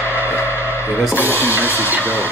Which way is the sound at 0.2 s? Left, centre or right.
Left.